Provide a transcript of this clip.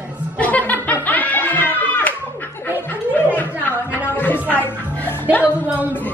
They put the plate down and I was just like, they overwhelmed me.